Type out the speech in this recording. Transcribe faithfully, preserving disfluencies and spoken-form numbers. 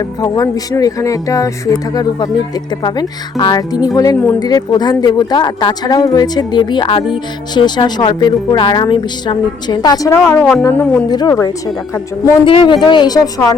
ভগবান বিষ্ণুর এখানে একটা শুয়ে থাকা রূপ আপনি দেখতে পাবেন। আর তিনি হলেন মন্দিরের প্রধান দেবতা। তাছাড়াও রয়েছে দেবী আদি শেষা সর্পের উপর আরামে বিশ্রাম নিচ্ছেন। তাছাড়াও আরো অন্যান্য মন্দিরও রয়েছে দেখার জন্য। মন্দিরের ভেতরে এইসব স্বর্ণ।